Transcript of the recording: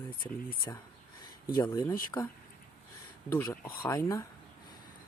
Це мені ця ялиночка, дуже охайна.